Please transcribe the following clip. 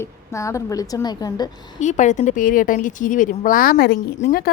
നാടൻ വെളിച്ചെണ്ണയൊക്കെ ഉണ്ട്. ഈ പഴത്തിന്റെ പേര് കേട്ടാൽ എനിക്ക് ചിരി വരും, വ്ളാനരങ്ങി. നിങ്ങൾക്ക്.